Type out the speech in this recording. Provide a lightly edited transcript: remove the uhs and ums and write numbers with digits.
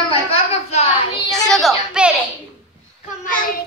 My butterfly. Sugar, baby.